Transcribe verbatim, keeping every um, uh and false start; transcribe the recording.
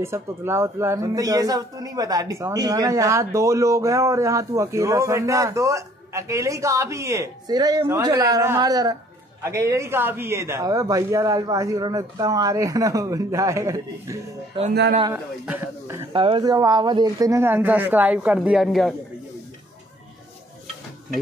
ये सब तुतला उतला नहीं। तो ये सब तू नहीं बता दी समझ ना, यहाँ दो लोग हैं और यहाँ तू अकेला, समझा? दो अकेले ही काफी है। तेरा ये मुंह चला रहा, मार जरा, अकेले ही काफी है इधर। अबे भैया लाल पासी उन्होंने इतना मारेगा ना भूल जाएगा, समझा ना। अबे उसका बाबा देखते नहीं, अनसब्सक्राइब कर दिया उनके।